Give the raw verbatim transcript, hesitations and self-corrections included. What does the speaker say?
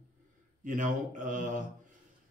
You know, uh,